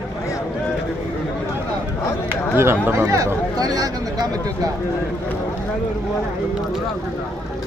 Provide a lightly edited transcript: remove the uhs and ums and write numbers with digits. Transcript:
ഈ രണ്ടെണ്ണം കേട്ടോ.